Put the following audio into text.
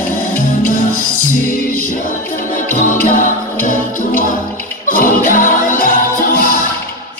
Si je t'aime, prends garde à toi, prends garde à toi.